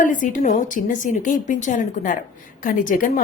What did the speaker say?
సీటును చిన్న సీనుకే ఇప్పించాలనుకున్నారు. కానీ జగన్.